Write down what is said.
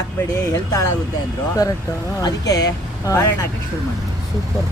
ಹಾಕ್ಬೇಡಿ, health ಹಾಳಾಗುತ್ತೆ ಅಂದ್ರು. Correct. ಅದಕ್ಕೆ ಬಾಳೆಹಣ್ಣು ಹಾಕಕ್ಕೆ ಶುರು ಮಾಡಿದ್ವಿ. ಸೂಪರ್.